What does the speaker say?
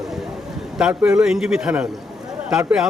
তারপরে হলো এনজিপি থানা হলো, তারপরে।